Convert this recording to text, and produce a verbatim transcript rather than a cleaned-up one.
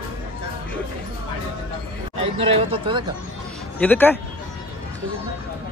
ಐದ್ನೂರ ಐವತ್ತು ಅದಕ್ಕೆ. ಇದಕ್ಕೆ.